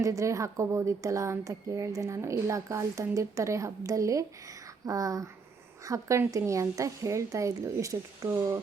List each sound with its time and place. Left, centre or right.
0.0 s a woman's voice: right